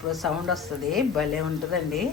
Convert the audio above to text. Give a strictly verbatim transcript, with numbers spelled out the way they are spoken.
Sound వస్తుంది, భలే ఉంటుందండి.